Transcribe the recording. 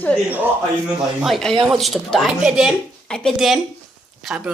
Değil, o ayının ayının. Ay, ayağıma düştü. Bu da iPad'im. iPad'im. Kablo.